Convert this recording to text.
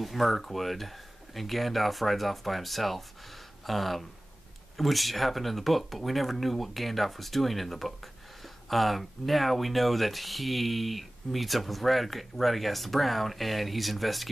Mirkwood, and Gandalf rides off by himself, which happened in the book, but we never knew what Gandalf was doing in the book. Now we know that he meets up with Radagast the Brown, and he's